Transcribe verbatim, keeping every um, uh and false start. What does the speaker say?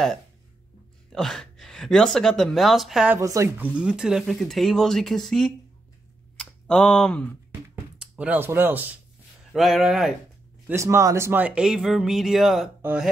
We also got the mouse pad, but it's like glued to the freaking table, as you can see. Um, what else? What else? Right, right, right. This my this is my AverMedia uh,